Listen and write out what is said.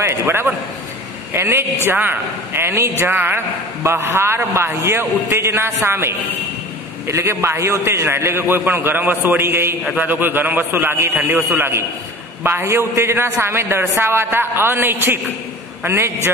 જ, બરાબર? એની જાણ બહાર બાહ્ય ઉત્તેજના સામે, એટલે કે બાહ્ય ઉત્તેજના એટલે કે કોઈ પણ ગરમ વસ્તુ અડી ગઈ અથવા તો કોઈ ગરમ વસ્તુ લાગી, ઠંડી વસ્તુ લાગી, બાહ્ય ઉત્તેજના સામે દર્શાવાતા અનૈચ્છિક અને